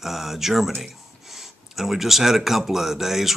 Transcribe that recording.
Germany. And we've just had a couple of days.